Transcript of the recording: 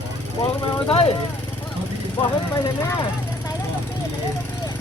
บอกไปเอาไส้ บอกให้ไปเถอะแม่ ไปแล้วลูกพี่ไปแล้วลูกพี่